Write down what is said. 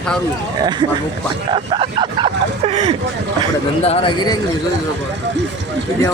સારું મારા પપ્પા. આપણે ધંધા હારા કર્યા કે નહીં જોઈ શકો.